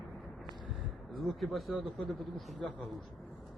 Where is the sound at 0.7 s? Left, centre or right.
Centre.